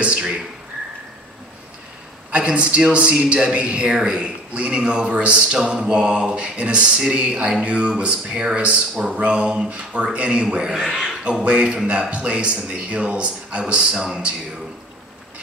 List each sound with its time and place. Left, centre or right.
0.0 s a man's voice: centre
2.3 s a man's voice: right
10.8 s speech: centre
11.4 s a man's voice: right